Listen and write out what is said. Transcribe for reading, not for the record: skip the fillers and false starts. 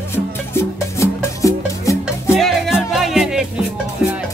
Llega al valle de Jiboa.